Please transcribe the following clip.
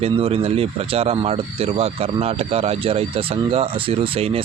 ಗೌರಿಬಿದನೂರಿನಲ್ಲಿ ಪ್ರಚಾರ ಮಾಡುತ್ತಿರುವ ಕರ್ನಾಟಕ ರಾಜ್ಯ ರೈತ ಸಂಘ ಹಸಿರು ಸೇನೆ.